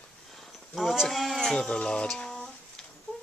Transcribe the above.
Oh, it's a clever lad.